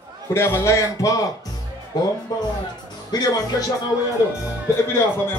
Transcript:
But they have a lion paw. Bombard. Video man, catch that now where you do. Take the video for me.